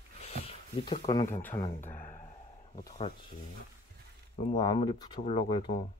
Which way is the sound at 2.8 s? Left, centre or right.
Left.